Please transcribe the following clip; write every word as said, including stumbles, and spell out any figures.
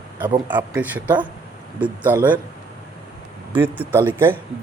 এবং আপনি সেটা বিদ্যালয়ের বৃত্তি তালিকায়।